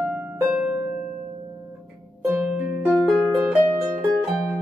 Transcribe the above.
(no speech)